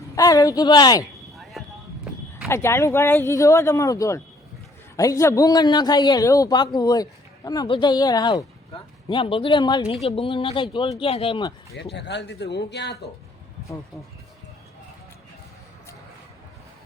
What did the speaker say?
આ રવિતુભાઈ, આ ચાલુ કરાવી દીધું હો તમારું તોલ. હજી ભૂંગણ ના ખાય યાર, એવું પાકું હોય. તમે બધા યાર હાવ ત્યાં બગડે માલ, નીચે ભૂંગણ ના ખાય, તોલ ક્યાં થાય એમાં? હેઠે ખાલી દીધું, હું ક્યાં હતો? ઓહો.